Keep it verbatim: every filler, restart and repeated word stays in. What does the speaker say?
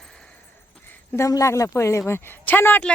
दम लागला पडले पण छान वाटलं.